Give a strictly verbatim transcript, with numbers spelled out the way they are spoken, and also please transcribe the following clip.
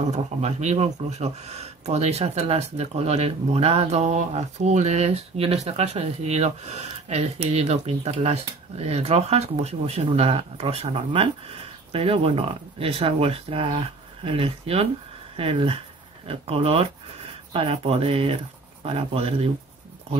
Un rojo más vivo, incluso podéis hacerlas de colores morado, azules. Yo en este caso he decidido, he decidido pintarlas eh, rojas, como si fuesen una rosa normal, pero bueno, es a vuestra elección el, el color para poder, para poder